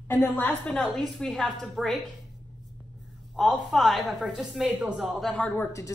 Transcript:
And then last but not least, we have to break all five, after I just made those all, that hard work to just